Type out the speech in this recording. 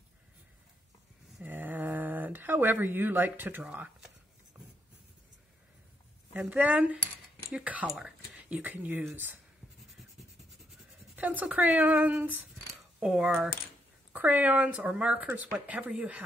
And however you like to draw. And then you color. You can use pencil crayons or crayons or markers, whatever you have.